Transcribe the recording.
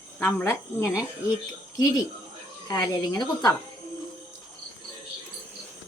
നമ്മൾ ഇങ്ങനെ ഈ കിഴി കാലിലിങ്ങനെ കുത്തണം.